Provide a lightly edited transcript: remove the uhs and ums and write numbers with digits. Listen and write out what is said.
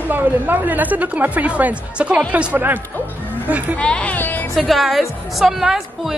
Marilyn, Marilyn, I said look at my pretty friends. So come on, post for them. Hey. So guys, some nice boys.